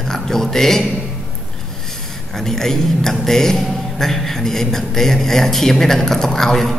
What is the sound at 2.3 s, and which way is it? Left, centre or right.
A man's voice, centre.